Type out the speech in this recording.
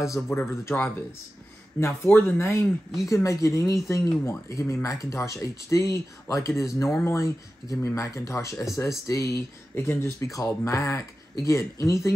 Of whatever the drive is. Now for the name, you can make it anything you want. It can be Macintosh HD like it is normally. It can be Macintosh SSD. It can just be called Mac. Again, anything.